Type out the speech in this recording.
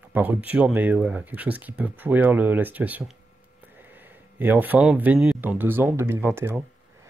Pas rupture, mais voilà, quelque chose qui peut pourrir la situation. Et enfin, Vénus dans 2 ans, 2021.